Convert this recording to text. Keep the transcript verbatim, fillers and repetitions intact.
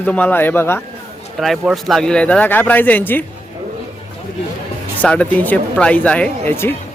तुम्हाला. हे बघा, ट्रायपॉड्स लागलेले आहे. दादा, काय प्राईस आहे यांची? साडेतीनशे प्राईज आहे याची.